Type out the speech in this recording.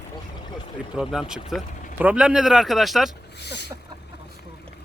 Bir problem çıktı. Problem nedir arkadaşlar?